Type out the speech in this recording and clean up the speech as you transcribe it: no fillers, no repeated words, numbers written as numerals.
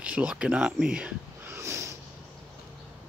It's looking at me.